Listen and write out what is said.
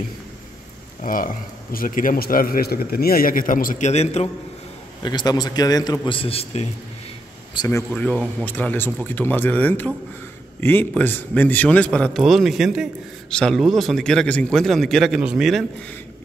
Pues le quería mostrar el resto que tenía, ya que estamos aquí adentro. Ya que estamos aquí adentro, pues se me ocurrió mostrarles un poquito más de adentro. Y pues bendiciones para todos, mi gente. Saludos donde quiera que se encuentren, donde quiera que nos miren.